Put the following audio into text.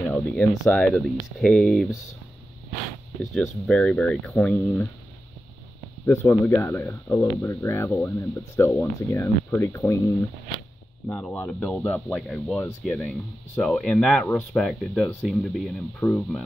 You know, the inside of these caves is just very, very clean. This one's got a little bit of gravel in it, but still, once again, pretty clean. Not a lot of buildup like I was getting. So in that respect, it does seem to be an improvement.